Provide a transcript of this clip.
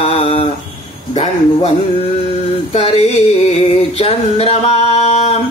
धन्वंतरी चंद्रमा.